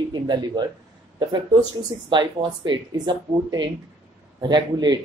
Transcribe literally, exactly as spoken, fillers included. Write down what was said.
In the liver. The fructose two six biphosphate is a potent regulator.